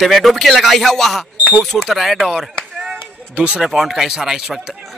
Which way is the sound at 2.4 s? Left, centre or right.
Centre.